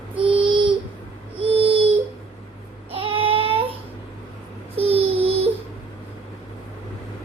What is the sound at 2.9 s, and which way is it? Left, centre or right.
Baby cry, right.